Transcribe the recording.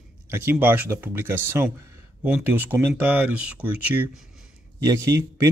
Aqui embaixo da publicação vão ter os comentários, curtir, e aqui bem